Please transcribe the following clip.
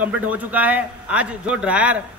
Complete हो चुका है। आज जो ड्रायर